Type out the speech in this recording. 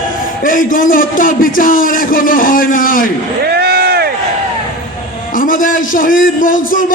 এই গণহত্যার বিচার এখনো হয় নাই। আমাদের শহীদ মনসুর।